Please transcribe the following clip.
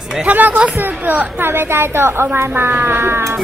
卵スープを食べたいと思います。